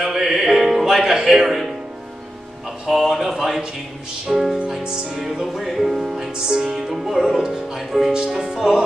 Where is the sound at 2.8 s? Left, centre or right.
Centre.